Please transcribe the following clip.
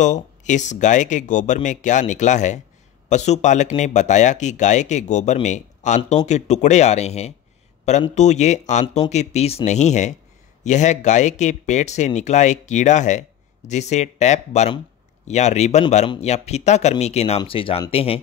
तो इस गाय के गोबर में क्या निकला है? पशुपालक ने बताया कि गाय के गोबर में आंतों के टुकड़े आ रहे हैं, परंतु ये आंतों के पीस नहीं है। यह गाय के पेट से निकला एक कीड़ा है जिसे टैप वर्म या रिबन वर्म या फीताकृमि के नाम से जानते हैं।